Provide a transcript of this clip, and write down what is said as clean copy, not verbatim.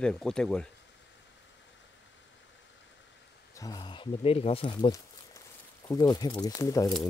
꽃대골. 자, 한번 내려가서 한번 구경을 해 보겠습니다, 여러분.